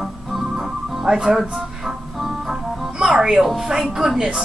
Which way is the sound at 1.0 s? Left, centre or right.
Centre.